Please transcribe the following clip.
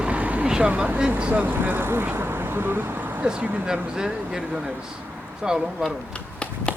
İnşallah en kısa sürede bu işten kurtuluruz. Eski günlerimize geri döneriz. Sağ olun, var olun.